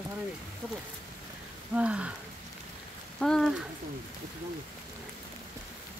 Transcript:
와. 와.